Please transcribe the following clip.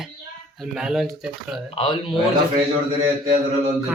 ಅಲ್ಲಿ ಮ್ಯಾಲ ಒಂದ್ ಜೊತೆ ಎತ್ಕೊಳ್ಳೋದು. ಅಲ್ಲಿ ಮೂರ್. ಫ್ರೇಜ್ ಹೊಡೆದಿರಿ ಎತ್ತೆ ಅದ್ರಲ್ಲಿ ಒಂದ್.